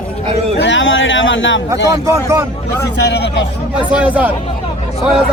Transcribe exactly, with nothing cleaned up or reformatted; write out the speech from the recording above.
আমার এটা আমার নাম। কোন কোন কোন? চার হাজার পাঁচশো। ছয় হাজার, ছয় হাজার।